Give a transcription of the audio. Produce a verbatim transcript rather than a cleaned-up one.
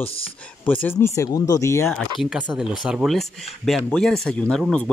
Pues es mi segundo día aquí en Casa de los Árboles. Vean, voy a desayunar unos huevos.